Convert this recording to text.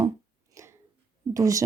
Дуже.